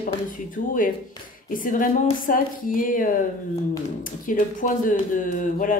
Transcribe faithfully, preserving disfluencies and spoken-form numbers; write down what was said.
Par-dessus tout. Et, et c'est vraiment ça qui est, euh, qui est le point de, de, voilà,